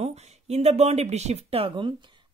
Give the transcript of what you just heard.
இந்த பாண்ட் இப்படி ஷிஃப்ட் ஆகும்.